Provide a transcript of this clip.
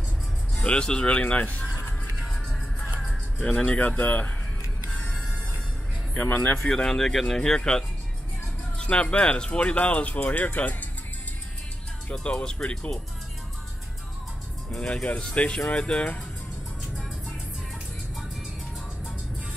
So this is really nice. And then you got my nephew down there getting a haircut. It's not bad. It's $40 for a haircut, which I thought was pretty cool. And then you got a station right there.